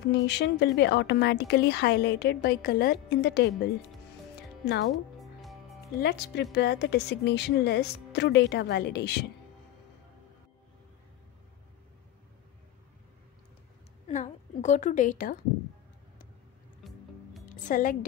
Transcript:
Designation will be automatically highlighted by color in the table. Now, let's prepare the designation list through data validation. Now go to data, select